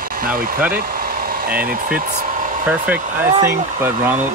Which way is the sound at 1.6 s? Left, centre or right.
Right.